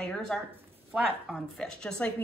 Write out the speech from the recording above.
Layers aren't flat on fish, just like we